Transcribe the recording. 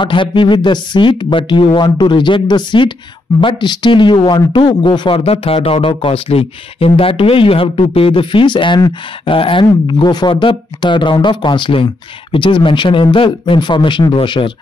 Happy with the seat, but you want to reject the seat, but still you want to go for the third round of counseling. In that way, you have to pay the fees and go for the third round of counseling, which is mentioned in the information brochure.